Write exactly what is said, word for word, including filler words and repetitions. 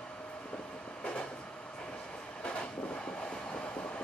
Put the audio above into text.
(no speech)